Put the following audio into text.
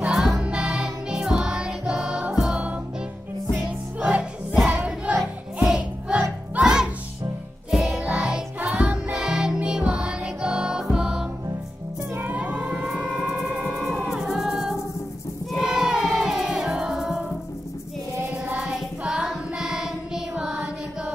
Come and me wanna go home. 6 foot, 7 foot, 8 foot bunch. Daylight come and me wanna go home. Day-o, day-o. Daylight come and me wanna go.